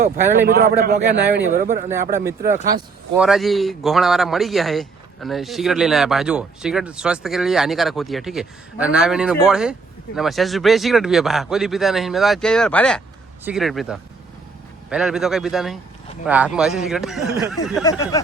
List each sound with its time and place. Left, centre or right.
0.0 s speech: right
2.6 s a man's voice: centre